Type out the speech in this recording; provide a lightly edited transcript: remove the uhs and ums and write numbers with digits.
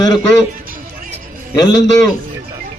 మేరకు ఎల్లుందు.